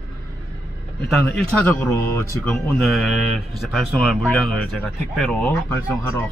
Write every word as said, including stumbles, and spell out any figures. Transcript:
일단은 일 차적으로 지금 오늘 이제 발송할 물량을 제가 택배로 발송하러.